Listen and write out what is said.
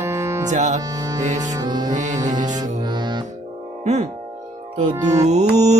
যাক এসো এসো। তো 2।